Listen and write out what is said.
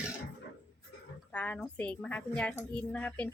พาน้องเสกมาหาคุณยายทองอินนะคะ เป็น